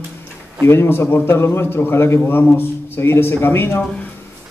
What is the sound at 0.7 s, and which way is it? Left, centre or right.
A man's voice, left.